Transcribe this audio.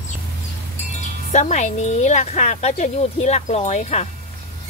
สมัยนี้ราคาก็จะอยู่ที่หลักร้อยค่ะ